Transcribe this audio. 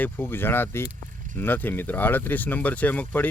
ફૂગ જણાતી નથી મિત્રો. 38 નંબર છે મગફળી.